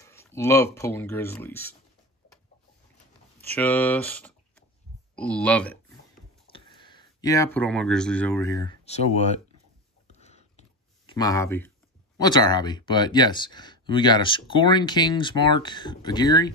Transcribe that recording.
Love pulling Grizzlies. Just love it. Yeah, I put all my Grizzlies over here. So what? It's my hobby. What's our hobby? But yes, we got a Scoring Kings Mark Aguirre.